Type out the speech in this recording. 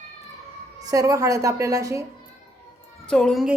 सर्व हळद आपल्याला अशी चोळून घ्यायची.